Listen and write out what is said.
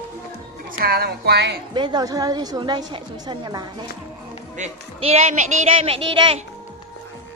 Đứng xa ra mà quay. Bây giờ cho nó đi xuống đây, chạy xuống sân nhà bà đây. Đi. Đi đây, mẹ đi đây, mẹ đi đây.